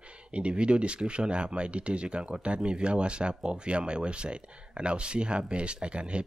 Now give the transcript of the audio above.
In the video description, I have my details. You can contact me via WhatsApp or via my website, and I'll see how best I can help.